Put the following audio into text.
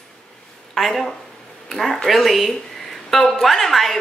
I don't, not really. But one of my